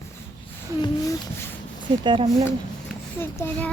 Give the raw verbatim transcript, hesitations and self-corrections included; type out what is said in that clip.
સીતારામ લે. સીતારામ.